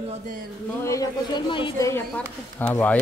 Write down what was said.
No, ella coció el maíz de ella aparte. Ah, vaya.